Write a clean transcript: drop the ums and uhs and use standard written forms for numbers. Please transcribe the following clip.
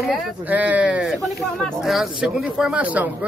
Segunda informação.